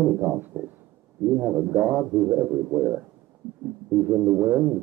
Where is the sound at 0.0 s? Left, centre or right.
Centre.